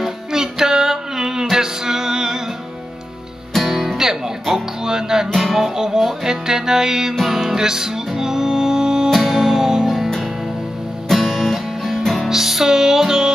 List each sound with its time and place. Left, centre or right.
0.3 s music: centre
3.6 s music: centre
5.4 s music: centre
5.8 s music: centre
9.1 s music: centre
9.8 s music: centre